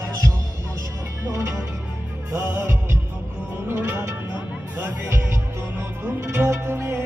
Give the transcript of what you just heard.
স্বপ্ন স্বপ্ন নয়, তার অন্য কোনো ডাক নাম, তাকে নিত্য নতুন যত্নে।